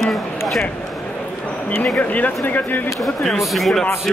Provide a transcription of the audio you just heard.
Cioè, i lati negativi del 17 li hanno sistemati.